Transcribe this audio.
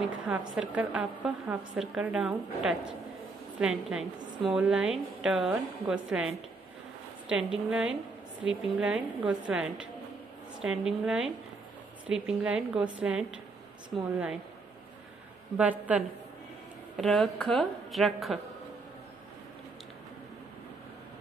Half circle up, half circle down, touch, slant line, small line, turn, go slant, standing line, sleeping line, go slant, standing line, sleeping line, go slant, small line. बर्तन, रख रख।